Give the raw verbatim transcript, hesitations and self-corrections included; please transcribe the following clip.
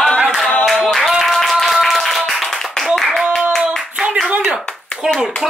불어 불어. 소원 빌어, 소원 빌어. 코로 불, 코로.